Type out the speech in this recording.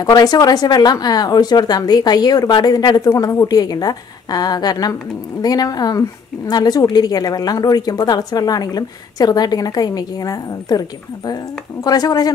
കുറേശ്ശെ കുറേശ്ശെ വെള്ളം ഒഴിച്ചു കൊടുത്താൽ മതി. കൈ ഒരുപാട് ഇതിന്റെ അടുത്ത് കൊണ്ടുവന്ന് കൂട്ടി വയ്ക്കണ്ട, കാരണം ഇതിങ്ങനെ നല്ല ചൂടിലിരിക്കുകയല്ലേ. വെള്ളം അങ്ങോട്ട് ഒഴിക്കുമ്പോൾ തിളച്ച വെള്ളമാണെങ്കിലും ചെറുതായിട്ടിങ്ങനെ കൈമേക്ക് ഇങ്ങനെ തെറിക്കും. അപ്പോൾ കുറേശ്ശെ കുറേശ്ശെ.